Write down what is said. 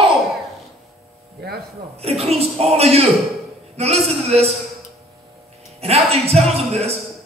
Yes, Lord. It includes all of you. Now listen to this. And after he tells them this,